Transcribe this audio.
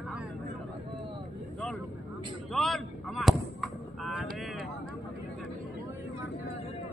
Dol, dol, aman. Are.